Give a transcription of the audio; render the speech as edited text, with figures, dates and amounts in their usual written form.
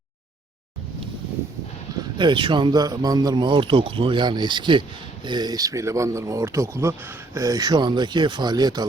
Evet, şu anda Bandırma Ortaokulu, yani eski ismiyle Bandırma Ortaokulu, şu andaki faaliyet alanı.